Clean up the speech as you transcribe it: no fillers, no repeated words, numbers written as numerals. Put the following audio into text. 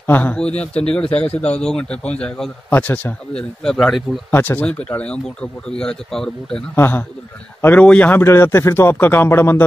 हाँ। कोई नहीं, अब चंडीगढ़ से आएगा सीधा 2 घंटे पहुंच जाएगा उधर। अच्छा। अब बराड़ी पुल। अच्छा। वहीं पे डालेंगे मोटर वोटर वगैरह जो पावर बोट है ना, हाँ। उधर डालेंगे। अगर वो यहाँ भी डल जाते फिर तो आपका काम बड़ा मंदा।